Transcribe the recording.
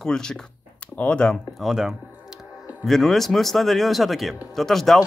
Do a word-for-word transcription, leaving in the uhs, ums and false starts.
Кульчик. О да, о да. Вернулись мы в Слендерину все-таки. Кто-то ждал.